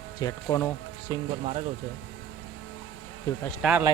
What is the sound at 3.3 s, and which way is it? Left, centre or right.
Speech, centre.